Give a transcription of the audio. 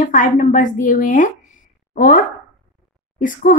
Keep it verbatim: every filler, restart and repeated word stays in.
Five numbers दिए हुए हैं और इसको।